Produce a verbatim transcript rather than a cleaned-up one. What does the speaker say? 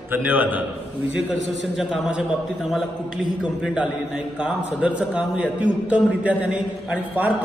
ధన్యవాదాలు. विजय कन्स्ट्रक्शनच्या कामाच्या बाबतीत आम्हाला कुठलीही कंप्लेंट आलेली नाही. काम सदरचं काम हे अतिउत्तमरित्या त्याने आणि फार.